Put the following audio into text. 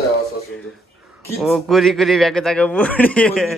ओ कुरी कुरी भ्यागुताको बुढी।